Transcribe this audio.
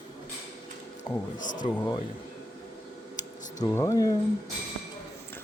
Ой, стругає. Стругає.